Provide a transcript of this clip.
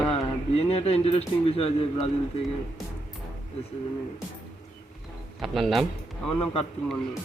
হ্যাঁ, বিয়ে নিয়ে একটা ইন্টারেস্টিং বিষয় যে ব্রাজিল থেকে এসেছে মেয়ে। আপনার নাম? আমার নাম কার্তিক মণ্ডল।